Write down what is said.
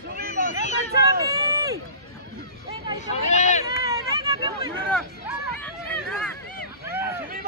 ¡Venga, Xavi! ¡Venga, Isabel! ¡Venga, que muy!